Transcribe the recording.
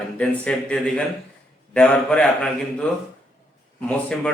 দেন save দিয়ে দিবেন। দেওয়ার পরে আপনার কিন্তু মোস্ট।